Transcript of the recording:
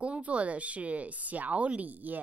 工作的是小李。